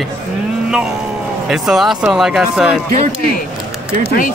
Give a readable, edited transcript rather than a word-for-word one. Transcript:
No. It's the last one, like I said. Guaranteed. Guaranteed.